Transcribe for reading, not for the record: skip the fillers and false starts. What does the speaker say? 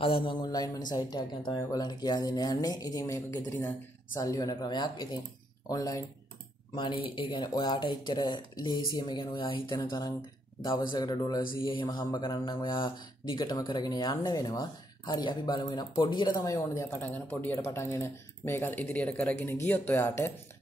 අදත් මම ඔන්ලයින් මනි සයිට් එකක් ගැන තමයි ඔයගොල්ලන්ට කියා දෙන්න යන්නේ. ඉතින් මේක ගෙදර ඉඳන් සල්ලි හොයන ක්‍රමයක්. ඉතින් ඔන්ලයින් මනි ඒ කියන්නේ ඔයාට එච්චර ලේසියම, ඒ කියන්නේ ඔයා හිතන තරම් දවසකට ඩොලර් 100 එහෙම හම්බ කරන්න නම් ඔයා දිගටම කරගෙන යන්න වෙනවා. හරි, අපි බලමු එහෙනම්. පොඩියට තමයි ඕන දේ පටන් ගන්න. පොඩියට පටන්ගෙන මේකත් ඉදිරියට කරගෙන ගියොත් ඔයාට.